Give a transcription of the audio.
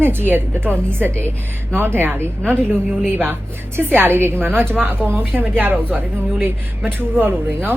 နဲ့ကြည့်ရသူတော်တော်နီးစပ်တယ်နော်တရားလေးနော်ဒီလိုမျိုးလေးပါချစ်စရာလေးတွေဒီမှာနော်ကျွန်မအကုန်လုံးဖြတ်မပြတော့ဘူးဆိုတာဒီလိုမျိုးလေးမထူးတော့လို့လေနော်။